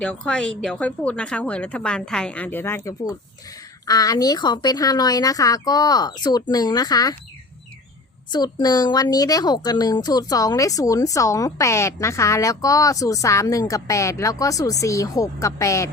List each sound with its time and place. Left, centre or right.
0.0 s speech: centre
8.3 s speech: centre